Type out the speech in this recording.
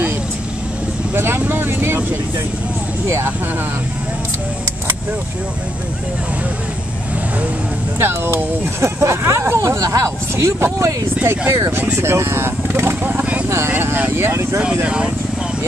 But I'm learning engine. Yeah. I tell she don't need to be standing on her. No. I'm going to the house. You boys take care of it. She's a gopher. Yeah. Honey, grab me that wrench.